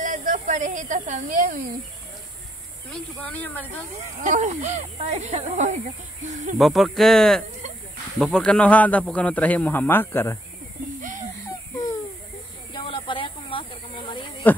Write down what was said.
Las dos parejitas también, miren. Mincho, con la niña maridosa. Ay, ¿Vos por qué no andas? Porque no trajimos a máscara. Yo hago la pareja con máscara, como María.